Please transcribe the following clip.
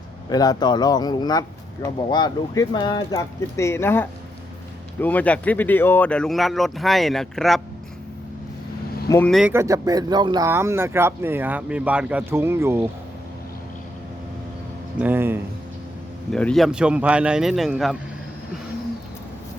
เวลาต่อรองลุงนัทก็บอกว่าดูคลิปมาจากกิตินะฮะ ดูมาจากคลิปวิดีโอเดี๋ยวลุงนัทลดให้นะครับ มุมนี้ก็จะเป็นห้องน้ำนะครับนี่ฮะมีบานกระทุ้งอยู่ นี่ เดี๋ยวเยี่ยมชมภายในนิดหนึ่งครับ